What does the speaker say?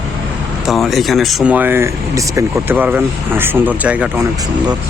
তো এখানে সময় স্পেন্ড করতে পারবেন। আর সুন্দর জায়গাটা অনেক সুন্দর।